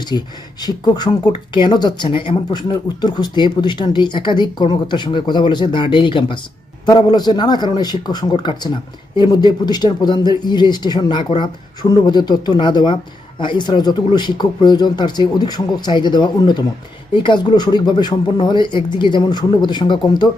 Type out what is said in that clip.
শিক্ষক সংকট কেন যাচ্ছে না, এমন প্রশ্নের উত্তর খুঁজতে প্রতিষ্ঠানটি একাধিক কর্মকর্তার সঙ্গে কথা বলেছে the daily campus. তারা বলেছে, নানা কারণে শিক্ষক সংকট কাটছে না। এর মধ্যে প্রতিষ্ঠান প্রধানদের ই-রেজিস্ট্রেশন না করা, শূন্যপদের তথ্য না দেওয়া, এছাড়া যতগুলো শিক্ষক প্রয়োজন তার চেয়ে অধিক সংখ্যক চাহিদা দেওয়া অন্যতম। এই কাজগুলো সঠিকভাবে সম্পন্ন হলে একদিকে যেমন শূন্যপদের সংখ্যা কমতো।